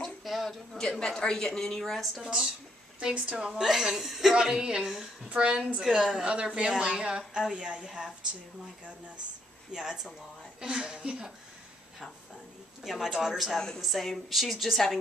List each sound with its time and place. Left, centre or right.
0.0 s a sound: centre
0.7 s a woman's voice: centre
3.0 s a woman's voice: centre
6.2 s a woman's voice: right
9.7 s a woman's voice: centre
12.8 s a woman's voice: centre